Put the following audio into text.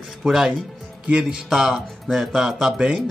Por aí, que ele está, né, tá bem.